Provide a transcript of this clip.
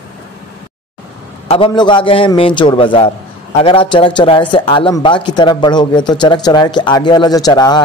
अब हम लोग आ गए हैं मेन चोर बाज़ार। अगर आप चरक चौराहे से आलमबाग की तरफ बढ़ोगे तो चरक चौराहे के आगे वाला जो चौराहा